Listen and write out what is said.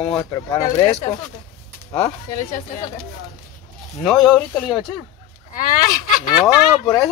Cómo se prepara fresco. ¿Ah? ¿Ya le echaste azúcar? No, yo ahorita le iba a echar. No, por eso.